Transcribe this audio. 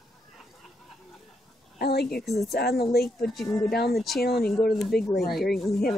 I like it because it's on the lake, but you can go down the channel and you can go to the big lake, or you can have